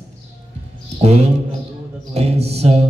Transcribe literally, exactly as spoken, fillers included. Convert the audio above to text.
Quando a dor da doença.